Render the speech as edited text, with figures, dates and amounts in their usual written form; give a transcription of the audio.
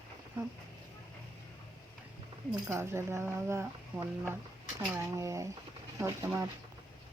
ครับ ประกอบเสร็จแล้วเราก็หมุนน็อตข้างหลังเลยเราจะมา